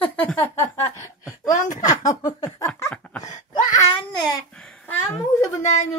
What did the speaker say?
Uang kamu. Kok aneh? Kamu sebenarnya.